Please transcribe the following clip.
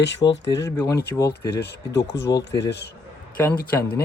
5 volt verir, bir 12 volt verir, bir 9 volt verir. Kendi kendine.